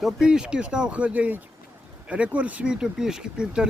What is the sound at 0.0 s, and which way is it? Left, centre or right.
Speech, centre.